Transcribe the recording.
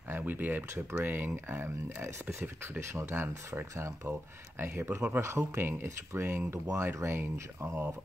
We'll be able to bring a specific traditional dance, for example, here. But what we're hoping is to bring the wide range of